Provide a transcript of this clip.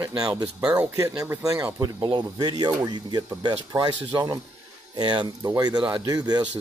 Now, this barrel kit and everything, I'll put it below the video where you can get the best prices on them. And the way that I do this